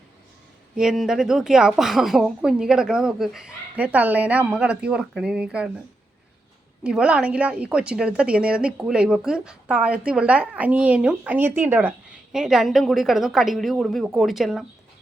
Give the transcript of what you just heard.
എന്താണ് ഇത് നോക്കി, ആ പാവം കുഞ്ഞ് കിടക്കണ നോക്ക്. തള്ളേനെ അമ്മ കിടത്തി ഉറക്കണേ നീ കാണുന്നത്. ഇവളാണെങ്കിൽ ഈ കൊച്ചിന്റെ അടുത്ത് അധികം നേരം നിൽക്കൂല. ഇവൾക്ക് താഴത്ത് ഇവളുടെ അനിയനും അനിയത്തിയുണ്ട് അവിടെ. രണ്ടും കൂടി കിടന്ന് കടിപിടി കൂടുമ്പോൾ ഇവൾക്ക് ഓടിച്ചെല്ലണം.